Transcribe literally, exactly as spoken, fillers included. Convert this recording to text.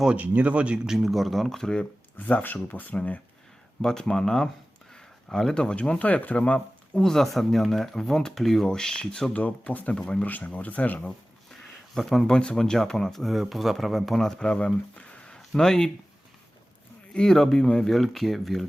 Nie dowodzi Jimmy Gordon, który zawsze był po stronie Batmana, ale dowodzi Montoya, która ma uzasadnione wątpliwości co do postępowań Mrocznego Rycerza. No, Batman bądź co bądź działa ponad, e, poza prawem, ponad prawem. No i, i robimy wielkie, wielkie.